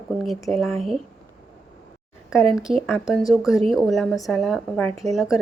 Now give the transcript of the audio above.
टाकून घेतलेला आहे, कारण की आपण जो घरी ओला मसाला वाटलेला करत.